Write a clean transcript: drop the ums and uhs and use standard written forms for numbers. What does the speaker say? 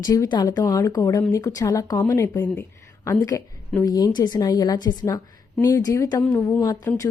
జీవితాలతో ఆడుకోవడం నీకు చాలా కామన్ అయిపోయింది. అందుకే నువ్వు ఏం చేసినా ఎలా చేసినా నీ జీవితం నువ్వు మాత్రం.